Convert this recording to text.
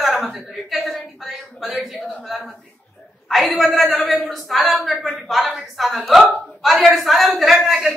ప్రధానమంత్రి ఎట్లయితేనండి 17 సీట్లతో ప్రధానమంత్రి. 543 స్థానాలు ఉన్నటువంటి పార్లమెంట్ స్థానాల్లో 17 స్థానాలు తెలంగాణ.